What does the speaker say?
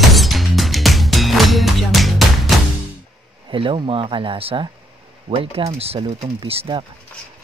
Audio Jungle. Hello mga kalasa, welcome sa Lutong Bisdak.